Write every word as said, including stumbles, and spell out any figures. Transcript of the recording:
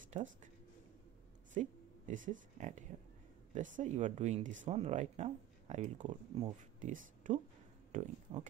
Task. See, this is add here. Let's say you are doing this one right now. I will go move this to doing. Okay.